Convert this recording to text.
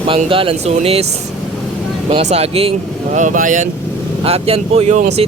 Mangga, lansones, mga saging, mga kababayan. At yan po yung